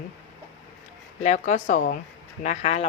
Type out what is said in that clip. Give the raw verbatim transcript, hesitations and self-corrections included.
แล้วก็สองนะคะเรา